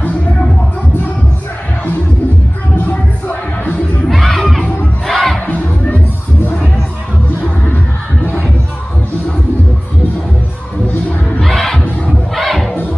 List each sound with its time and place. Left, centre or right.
2.8 s music: left
4.1 s crowd: centre
5.5 s music: left
7.4 s music: left
10.9 s music: left
11.4 s crowd: centre